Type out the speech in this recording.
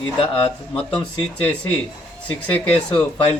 మొత్తం సీజ్ చేసి శిక్ష కేసు ఫైల్.